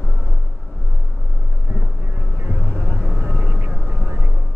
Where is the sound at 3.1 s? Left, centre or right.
Right.